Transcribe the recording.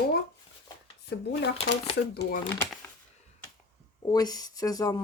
Цибуля халцедон. Ось це.